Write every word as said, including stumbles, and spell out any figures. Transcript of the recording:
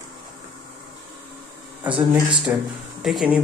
As a next step, take any